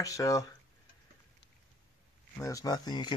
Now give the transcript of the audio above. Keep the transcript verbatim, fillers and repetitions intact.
So there's nothing you can